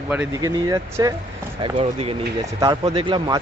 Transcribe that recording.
একবার এদিকে নিয়ে যাচ্ছে, একবার ওদিকে নিয়ে যাচ্ছে। তারপর দেখলাম।